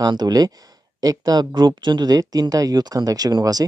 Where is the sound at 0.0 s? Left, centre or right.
Right.